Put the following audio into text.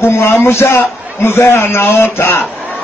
Kumwamsha mzee anaota.